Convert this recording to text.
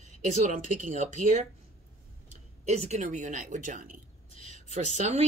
Is what I'm picking up here, is going to reunite with Johnny. For some